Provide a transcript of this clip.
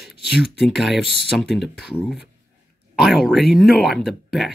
You think I have something to prove? I already know I'm the best.